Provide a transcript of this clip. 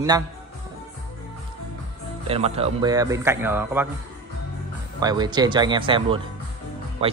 Năng. Đây là mặt ông bên cạnh rồi các bác. Quay về trên cho anh em xem luôn. Quay.